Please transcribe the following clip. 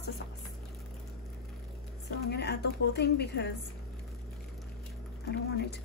Sauce. So I'm gonna add the whole thing because I don't want it to